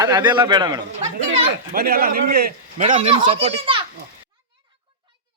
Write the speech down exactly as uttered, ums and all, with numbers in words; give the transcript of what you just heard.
ಅದೆಲ್ಲ ಬೇಡ ಮೇಡಮ್. ಬನ್ನಿ, ಅಲ್ಲ ನಿಮಗೆ ಮೇಡಮ್, ನಿಮ್ಮ ಸಪೋರ್ಟ್. ಇಲ್ಲಿಂದ.